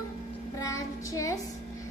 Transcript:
Branches.